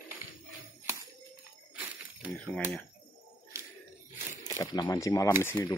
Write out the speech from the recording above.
Ini sungainya. Kita pernah mancing malam di sini dulu.